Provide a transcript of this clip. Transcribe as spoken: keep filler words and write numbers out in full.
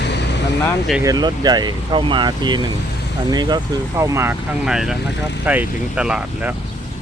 นานๆจะเห็นรถใหญ่เข้ามาทีหนึ่ง อันนี้ก็คือเข้ามาข้างในแล้วนะครับ ใกล้ถึงตลาดแล้ว